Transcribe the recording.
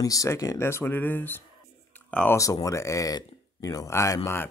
22nd, that's what it is. I also want to add, you know, I, in my